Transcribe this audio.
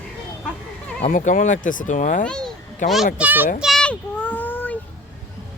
আম্মু, কেমন লাগতেছে তোমার? কেমন লাগতেছে?